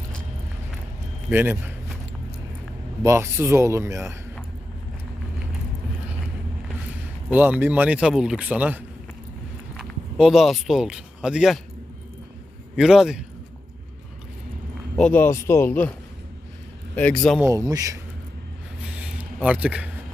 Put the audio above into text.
Benim bahtsız oğlum ya. Ulan bir manita bulduk sana. O da hasta oldu. Hadi gel. Yürü hadi. O da hasta oldu. Egzama olmuş. Artık.